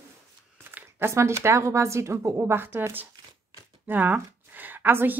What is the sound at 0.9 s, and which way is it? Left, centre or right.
A woman's voice, right.